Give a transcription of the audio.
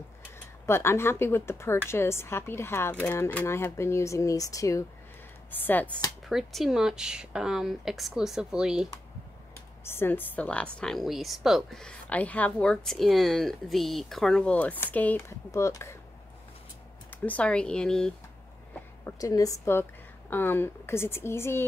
But I'm happy with the purchase, happy to have them, and I have been using these two sets pretty much exclusively since the last time we spoke. I have worked in the Carnival Escape book. I'm sorry, Annie. Worked in this book because it's easy.